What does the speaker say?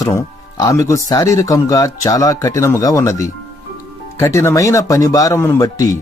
ఆమెకు శారీరకంగా చాలా కఠినముగా ఉన్నది. కఠినమైన పనిభారమును బట్టి.